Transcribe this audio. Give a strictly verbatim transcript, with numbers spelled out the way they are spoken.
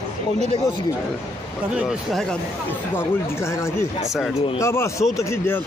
O delegado é o seguinte, tá vendo aqui esse carregador, esse bagulho de carregar aqui? Certo. Tava solto aqui dentro.